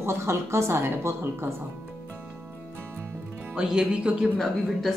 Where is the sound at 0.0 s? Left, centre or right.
Right.